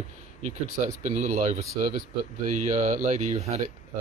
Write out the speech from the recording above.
you could say it's been a little over-serviced, but the lady who had it